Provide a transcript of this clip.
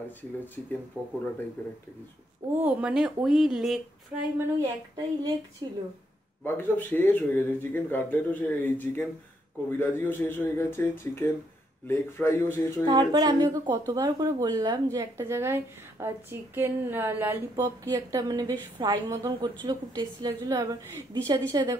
আর ছিল চিকেন পকোড়া টাইপের একটা কিছু। ও মানে ওই লেগ ফ্রাই, মানে ওই একটাই লেগ ছিল, বাকি সব শেষ হয়ে গেছে। চিকেন কাটলেটও শেষ, এই চিকেন কবিরাজিও শেষ হয়ে গেছে, চিকেন লেগ ফ্রাইও শেষ হয়ে গেছে। তারপরে আমি ওকে কতবার করে বললাম যে একটা জায়গায় চিকেন লালিপপ কি একটা মানে বেশ ফ্রাই মতন করছিল, খুব টেস্টি লাগছিল। আবার দিশা দিশা দেখো।